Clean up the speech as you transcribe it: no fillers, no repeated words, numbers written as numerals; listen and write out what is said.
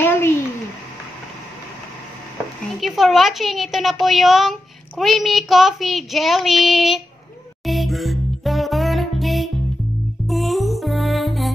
Jelly. Thank you for watching. Ito na po yung creamy coffee jelly.